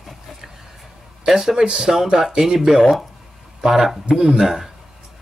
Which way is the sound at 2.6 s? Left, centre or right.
Centre.